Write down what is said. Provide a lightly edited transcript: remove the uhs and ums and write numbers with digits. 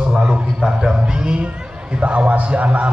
Selalu kita dampingi, kita awasi anak-anak.